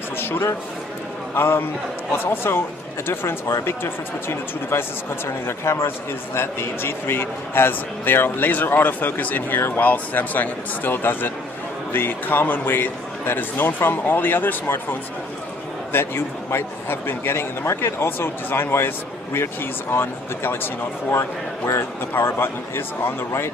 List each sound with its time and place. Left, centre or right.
1.3 s a man's voice: left
2.4 s speech: left
3.6 s a man's voice: left
21.2 s speech: left
22.1 s a man's voice: left